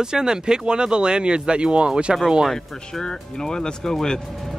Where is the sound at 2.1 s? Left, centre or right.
Centre.